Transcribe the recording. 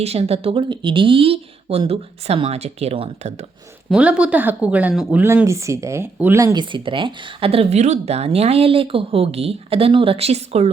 ತತ್ವಗಳು ಇಡೀ ಒಂದು ಸಮಾಜಕ್ಕೆ ಇರುವಂಥದ್ದು. ಮೂಲಭೂತ ಹಕ್ಕುಗಳನ್ನು ಉಲ್ಲಂಘಿಸಿದರೆ ಅದರ ವಿರುದ್ಧ ನ್ಯಾಯಾಲಯಕ್ಕೆ ಹೋಗಿ ಅದನ್ನು ರಕ್ಷಿಸಿಕೊಳ್ಳುವ.